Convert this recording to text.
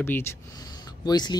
बीज वो इसलिए।